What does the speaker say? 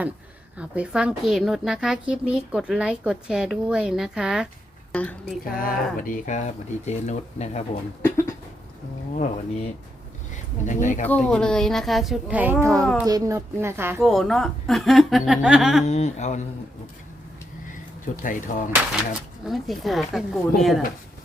เอาไปฟังเจนุชนะคะ คลิปนี้กดไลค์กดแชร์ด้วยนะคะ สวัสดี ครับ ค่ะ สวัสดีครับสวัสดีเจนุชนะครับผม โอ้วันนี้เป็นยังไงครับ โก้เลยนะคะ ชุดไทยทองเจนุชนะคะ โก้เนาะ เอาชุดไทยทองนะครับ มันสิ โก้ ขาด ค่ะโก้เนี่ยน่ะ